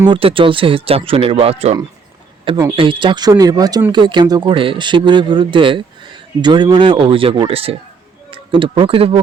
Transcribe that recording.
মুহূর্তে চলছে চাকসু নির্বাচন এবং এই চাকসু নির্বাচনকে কেন্দ্র করে শিবিরের বিরুদ্ধে জরিমানার অভিযোগ উঠেছে, কিন্তু প্রকৃতপক্ষে।